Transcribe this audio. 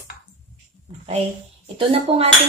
Okay. Ito na po ang ating